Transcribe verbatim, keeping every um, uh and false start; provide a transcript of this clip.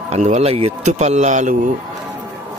అందువల్ల ఎత్తు పల్లాలు.